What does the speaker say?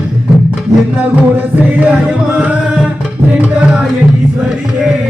என்ன கூட செய்தாயம்மா என் தாயே ஈஸ்வரியே.